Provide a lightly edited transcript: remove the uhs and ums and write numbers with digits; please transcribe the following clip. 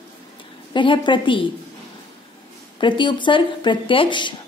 फिर है प्रति, प्रति उपसर्ग प्रत्यक्ष।